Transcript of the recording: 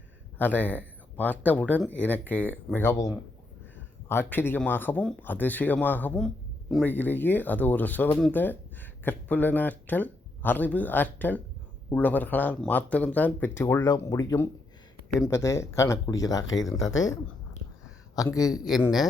அதை பார்த்தவுடன் எனக்கு மிகவும் ஆச்சரியமாகவும் அதிசயமாகவும் உண்மையிலேயே அது ஒரு சிறந்த கற்புலனாற்றல் அறிவு ஆற்றல் உள்ளவர்களால் மாத்திரம்தான் பெற்றுக்கொள்ள முடியும் என்பதை காணக்கூடியதாக இருந்தது. அங்கு என்ன?